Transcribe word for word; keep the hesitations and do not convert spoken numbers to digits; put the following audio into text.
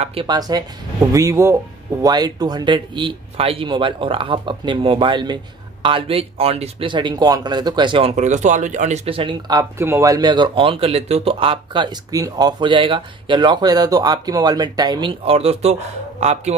आपके पास है Vivo Y two hundred E five G mobile और आप अपने मोबाइल में always on display setting को ऑन करना चाहते हो, कैसे ऑन करोगे दोस्तों? Always on display setting आपके मोबाइल में अगर ऑन कर लेते हो तो आपका स्क्रीन ऑफ हो जाएगा या लॉक हो जाता है, तो आपके मोबाइल में टाइमिंग और दोस्तों आपके।